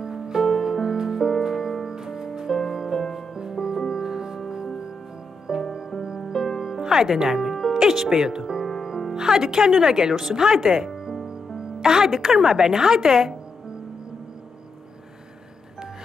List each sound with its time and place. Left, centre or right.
0.0 s music: right
6.8 s speech: centre
7.4 s music: centre
9.1 s speech: right
11.2 s music: right
12.1 s a woman's voice: centre
12.4 s speech: right